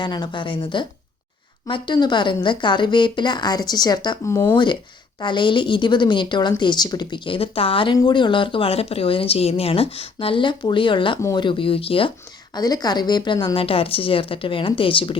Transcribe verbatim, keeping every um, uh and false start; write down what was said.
ാണ് പറയുന്നത്. മറ്റൊന്ന് പറയുന്നത് കറിവേപ്പില അരച്ച് ചേർത്ത മോര് തലയിൽ ഇരുപത് മിനിറ്റോളം തേച്ച് പിടിപ്പിക്കുക. ഇത് താരൻ കൂടിയുള്ളവർക്ക് വളരെ പ്രയോജനം ചെയ്യുന്നതാണ്. നല്ല പുളിയുള്ള മോര് ഉപയോഗിക്കുക. അതിൽ കറിവേപ്പില നന്നായിട്ട് അരച്ച് ചേർത്തിട്ട് വേണം തേച്ച് പിടിപ്പിക്കാൻ.